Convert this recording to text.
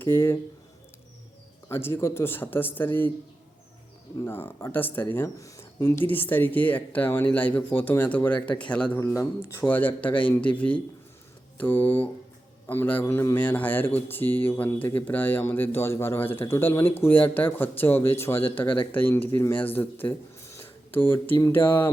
আজকে কত, 27 তারিখ না 28 তারিখ, হ্যাঁ 29 তারিখে একটা মানে লাইফে প্রথম এত বড় একটা খেলা ধরলাম, 6000 টাকা এন্ট্রি ফি। তো আমরা ওখানে ম্যান হায়ার করছি, ওখান থেকে প্রায় আমাদের 10-12 হাজার টাকা টোটাল, মানে 20,000 টাকা খরচা হবে 6000 টাকার একটা এন্ট্রি ফির ম্যাচ ধরতে। তো টিমটা।